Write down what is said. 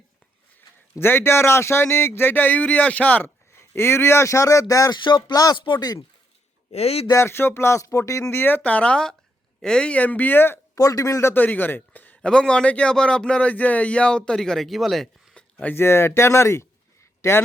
যেইটা রাসায়নিক, যেটা ইউরিয়া সার, ইউরিয়া সারে 150 প্লাস প্রোটিন, এই 150 প্লাস প্রোটিন দিয়ে তারা এই এমবিএ পোলট্রি মিলটা তৈরি করে। এবং অনেকে আবার আপনার ওই যে ইয়াও তৈরি করে, কি বলে, ওই যে ট্যানারি।